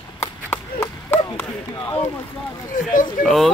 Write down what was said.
Oh my god. Oh.